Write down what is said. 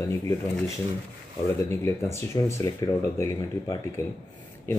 Nuclear transition, or rather nuclear constituent selected out of the elementary particle.